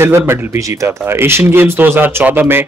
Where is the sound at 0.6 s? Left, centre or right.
Right.